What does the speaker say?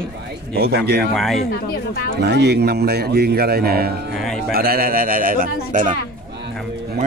Ủa còn Duyên ngoài. Nãy Duyên năm đây, Duyên ra đây nè. 2 3. Ở đây đây đây đây đây đây nè. 5.